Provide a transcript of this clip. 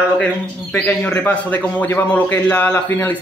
Lo que es un pequeño repaso de cómo llevamos lo que es la finalización.